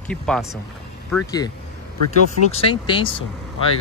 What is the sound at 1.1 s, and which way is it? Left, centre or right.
Speech, centre.